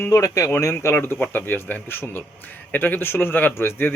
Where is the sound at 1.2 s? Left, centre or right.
Left.